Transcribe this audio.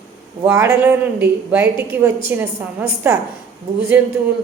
ఓడలో నుండి బయటికి వచ్చిన సమస్త భూజంతువులతో.